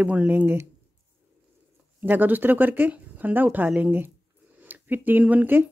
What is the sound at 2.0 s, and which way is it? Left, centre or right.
Speech, right.